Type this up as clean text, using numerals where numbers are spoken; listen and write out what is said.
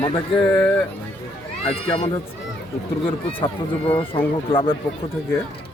আমাদেরকে আজকে আমাদের উত্তর গৌরীপুর ছাত্র যুব সংঘ ক্লাবের পক্ষ থেকে।